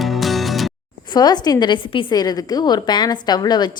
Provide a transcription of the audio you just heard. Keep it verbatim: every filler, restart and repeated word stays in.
First இந்த recipe செய்கிறதுக்கு ஒரு பேனை ஸ்டவ்வில் வச்சு.